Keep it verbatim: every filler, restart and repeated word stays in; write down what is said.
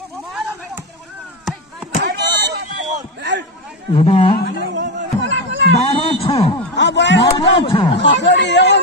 ଏଟା ବାର ଛଅ, ବାର ଛଅ।